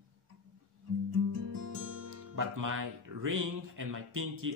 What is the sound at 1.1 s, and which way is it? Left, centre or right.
Music, right.